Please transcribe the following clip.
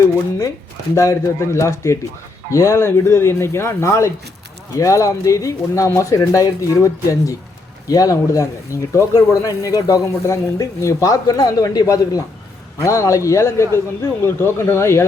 1/2025 last date. ஏலம் விடுறது என்றைக்குன்னா நாளைக்கு 7ஆம் தேதி 1ஆம் மாதம் 2025 ஏலம் விடுதாங்க. நீங்கள் டோக்கன் போடணும்னா இன்றைக்கோ டோக்கன் போட்டு தாங்க உண்டு. நீங்கள் பார்க்கணுன்னா வந்து வண்டியை பார்த்துக்கலாம். ஆனால் நாளைக்கு ஏலம் கேட்கறதுக்கு வந்து உங்களுக்கு டோக்கன் ஏலம்.